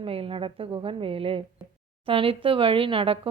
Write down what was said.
மயில் நடத்து குகன் வேலே. தனித்து வழி நடக்கும்.